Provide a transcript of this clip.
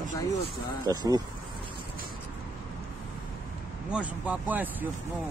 Дается, а? Тошнит. Можем попасть, снова.